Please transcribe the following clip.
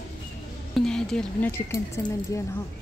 كاين هذه البنات اللي كان الثمن ديالها.